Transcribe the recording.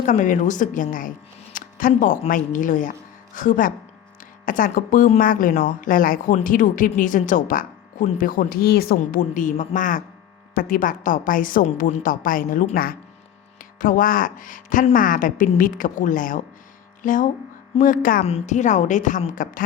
กรรมนายเวรรู้สึกยังไง ท่านบอกมาอย่างนี้เลยอะคือแบบ อาจารย์ก็ปลื้มมากเลยเนาะหลาย ๆ คนที่ดูคลิปนี้จนจบอะคุณเป็นคนที่ส่งบุญดีมากๆ ปฏิบัติต่อไปส่งบุญต่อไปนะลูกนะ เพราะว่าท่านมาแบบเป็นมิตรกับคุณแล้ว แล้วเมื่อกรรมที่เราได้ทำกับท่าน